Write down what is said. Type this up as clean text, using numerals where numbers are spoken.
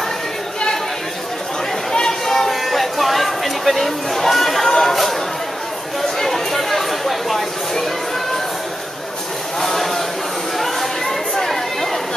Wet wipe, anybody? Wet wipe.